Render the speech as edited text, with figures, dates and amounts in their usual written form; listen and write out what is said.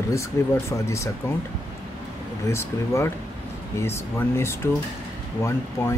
Risk reward for this account, risk reward is 1 is to 1.